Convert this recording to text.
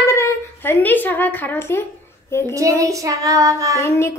Нарын хоньны шагааг харуулъя. Яг энэ нэг шагаа байгаа. Энэ нэг.